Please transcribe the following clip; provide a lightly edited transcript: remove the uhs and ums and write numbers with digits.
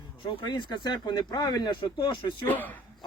Що українська церква неправильна, що то, що сьо.